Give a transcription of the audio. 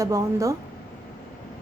బాగుందో.